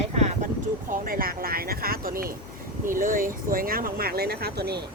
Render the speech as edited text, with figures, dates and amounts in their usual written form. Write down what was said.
ค่ะ บรรจุของได้หลากหลายนะคะ ตัวนี้นี่เลยสวยงามมากๆเลยนะคะ ตัวนี้